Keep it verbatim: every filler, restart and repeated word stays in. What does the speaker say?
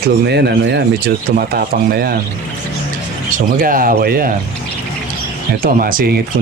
Itlog na yan, ano yan, medyo tumatapang na yan. So mag-aaway yan. Ito, masingit ko.